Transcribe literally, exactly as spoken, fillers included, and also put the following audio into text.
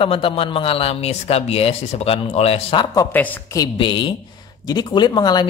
Teman-teman mengalami skabies disebabkan oleh Sarcoptes scabiei, jadi kulit mengalami